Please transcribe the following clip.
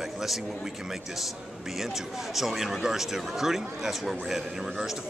Let's see what we can make this be into. So in regards to recruiting, that's where we're headed. In regards to